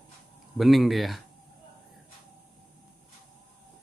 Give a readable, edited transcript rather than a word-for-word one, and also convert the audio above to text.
Bening dia.